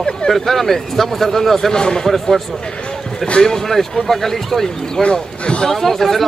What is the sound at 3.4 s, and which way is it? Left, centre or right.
Speech, centre.